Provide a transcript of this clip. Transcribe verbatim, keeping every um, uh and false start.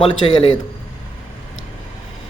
అమలు చేయలేదు.